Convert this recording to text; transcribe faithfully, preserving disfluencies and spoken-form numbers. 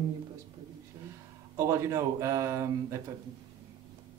Post-production? Oh, well, you know, um, if, uh,